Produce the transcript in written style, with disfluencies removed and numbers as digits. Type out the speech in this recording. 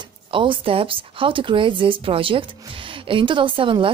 All steps how to create this project. In total 7 lessons.